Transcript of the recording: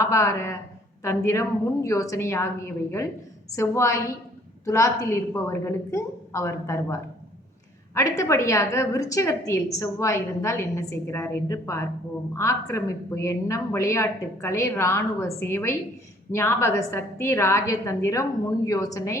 வியாபார தந்திரம், முன் யோசனை ஆகியவைகள் செவ்வாய் துலாத்தில் இருப்பவர்களுக்கு அவர் தருவார். அடுத்தபடியாக விருச்சகத்தில் செவ்வாய் இருந்தால் என்ன செய்கிறார் என்று பார்ப்போம். ஆக்கிரமிப்பு எண்ணம், விளையாட்டுக்கலை, இராணுவ சேவை, ஞாபக சக்தி, ராஜதந்திரம், முன் யோசனை.